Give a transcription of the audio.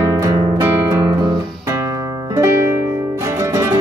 (no speech)